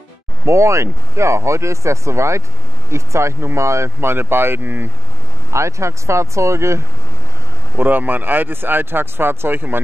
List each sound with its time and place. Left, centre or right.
0.5 s speech: right
5.5 s speech: right
7.7 s speech: right